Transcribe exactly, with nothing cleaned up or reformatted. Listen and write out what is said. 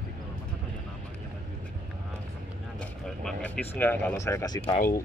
Tinggal lama kan nanya namanya kan gitu. Emang etis nggak kalau saya kasih tahu?